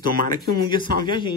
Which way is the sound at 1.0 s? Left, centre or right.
Centre.